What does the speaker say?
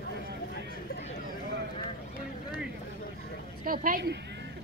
Let's go, Peyton.